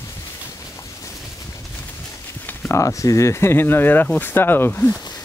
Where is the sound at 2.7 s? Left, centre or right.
Left.